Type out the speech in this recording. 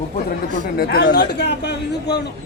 32 சொல்லிட்டு நேற்று நான். இது போகணும்.